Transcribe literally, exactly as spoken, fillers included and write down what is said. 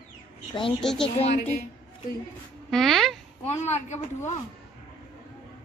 Twenty के twenty. हैं? कौन मार गया बटुआ?